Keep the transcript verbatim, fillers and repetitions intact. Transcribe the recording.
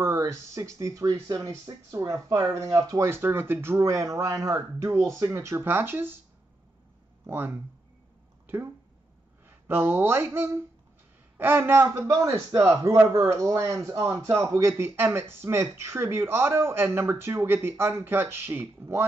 sixty-three seventy-six. So we're going to fire everything off twice, starting with the Drouin Reinhart dual signature patches. One, two. The Lightning. And now for the bonus stuff. Whoever lands on top will get the Emmitt Smith Tribute Auto, and number two will get the Uncut Sheet. One.